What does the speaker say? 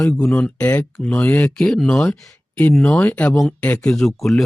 গুণন 1, 9 একে 9, এই 9 এবং 1 যোগ করলে।